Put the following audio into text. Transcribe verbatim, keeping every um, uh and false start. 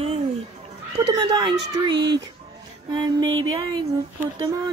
Put them on dying streak. And maybe I will put them on.